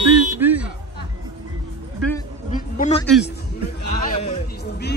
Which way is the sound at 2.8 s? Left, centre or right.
Centre.